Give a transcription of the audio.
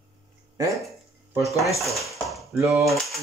¿Eh? Pues con esto lo